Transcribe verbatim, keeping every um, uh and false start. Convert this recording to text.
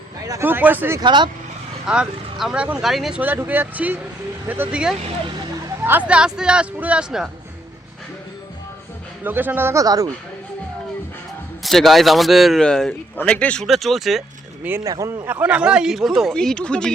খুব পরিস্থিতি খারাপ। আর আমরা এখন গাড়ি নিয়ে সোজা ঢুকে যাচ্ছি ভেতর দিকে। আস্তে আস্তে যাস, পুরো যাস না। লোকেশনটা দেখো, দারুণ। গাইস, আমাদের আহ, অনেকটাই শুটে চলছে। মেন এখন এখন আমরা কি বলতো, ইট খুঁজি।